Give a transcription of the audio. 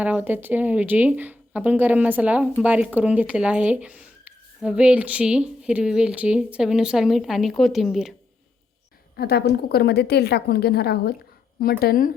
आहोत. त्याच्याऐवजी आपण गरम मसाला बारीक करून घेतलेला आहे. वेलची, हिरवी वेलची, चवीनुसार मीठ आणि कोथिंबीर. आता आपण कुकरमध्ये तेल टाकून घेणार आहोत. मटण.